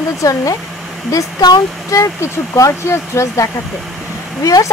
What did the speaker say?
জন্য ডিসকাউন্টের কিছু গর্জিয়াস ড্রেস দেখাতে। ভিউয়ার্স,